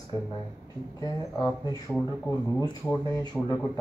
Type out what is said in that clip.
करना है, ठीक है। आपने शोल्डर को लूज़ छोड़ना है, शोल्डर को।